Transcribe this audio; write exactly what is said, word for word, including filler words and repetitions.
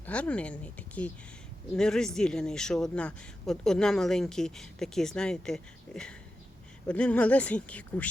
Гарненний, такий нерозділений, що одна, одна маленький такий, знаєте, один малесенький кущ.